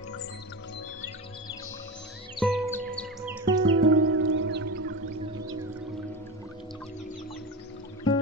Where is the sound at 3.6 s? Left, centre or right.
Right.